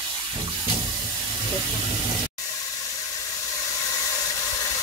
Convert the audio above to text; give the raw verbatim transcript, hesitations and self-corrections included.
(no speech)